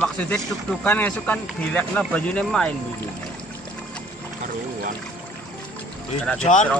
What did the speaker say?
Maksudnya tuk-tukan esuk kan dilekna banyune main begini. Karuan. Hujan.